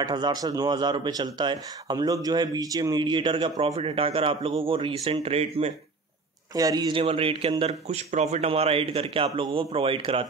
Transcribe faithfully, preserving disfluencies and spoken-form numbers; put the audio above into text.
आठ हज़ार से नौ हज़ार रुपये चलता है। हम लोग जो है बीच मीडिएटर का प्रॉफिट हटाकर आप लोगों को रीसेंट रेट में या रीजनेबल रेट के अंदर कुछ प्रॉफिट हमारा ऐड करके आप लोगों को प्रोवाइड कराते हैं।